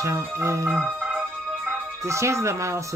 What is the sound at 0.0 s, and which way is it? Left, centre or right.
Speech, right.